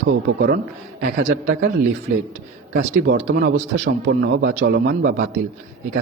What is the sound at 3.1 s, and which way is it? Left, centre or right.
Speech, right.